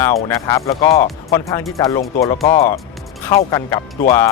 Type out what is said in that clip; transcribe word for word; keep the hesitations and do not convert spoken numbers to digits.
านะครับ แล้วก็ค่อนข้างที่จะลงตัวแล้วก็เข้ากันกับตัว